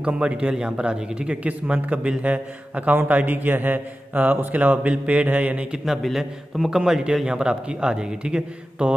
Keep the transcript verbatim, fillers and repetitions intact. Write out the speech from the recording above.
मुकम्मल डिटेल यहाँ पर आ जाएगी, ठीक है। किस मंथ का बिल है, account I D क्या है, आ, उसके अलावा बिल पेड है यानी कितना बिल है, तो मुकम्मल डिटेल यहाँ पर आपकी आ जाएगी, ठीक है। तो।